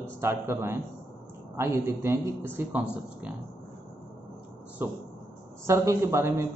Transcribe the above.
Start कर रहे हैं। आइए देखते हैं कि इसके कॉन्सेप्ट्स क्या हैं। सर्कल के बारे में।